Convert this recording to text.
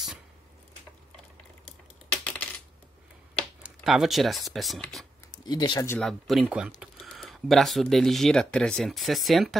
Tá, vou tirar essas pecinhas aqui e deixar de lado por enquanto. O braço dele gira 360.